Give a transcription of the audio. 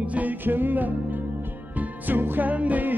Die Kinder suchen die.